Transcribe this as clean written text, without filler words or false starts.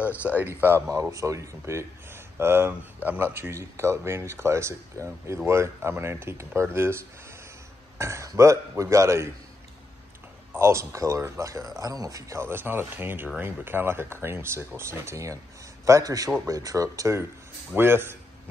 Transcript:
It's the 85 model, so you can pick. I'm not choosy. Call it vintage, classic. Either way, I'm an antique compared to this. But we've got a awesome color, like a, I don't know if you call it, that's not a tangerine, but kind of like a creamsicle C10. Factory short bed truck too, with